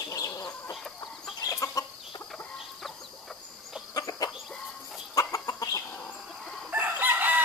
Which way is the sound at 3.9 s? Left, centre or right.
Left.